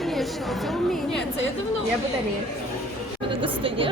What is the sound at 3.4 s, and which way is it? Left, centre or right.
Speech, centre.